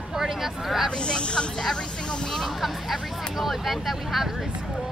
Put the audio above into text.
Supporting us through everything, comes to every single meeting, comes to every single event that we have at the school.